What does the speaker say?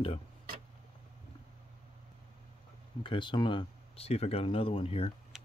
Okay, so I'm going to see if I got another one here.